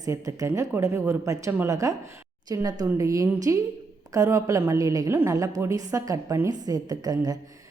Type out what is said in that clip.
சேர்த்துக்கங்க. கூடவே ஒரு பச்சை மிளகா, சின்ன துண்டு இஞ்சி, கருவேப்பிலை மல்லி இலைகளும் நல்லா பொடிசாக கட் பண்ணி சேர்த்துக்கங்க.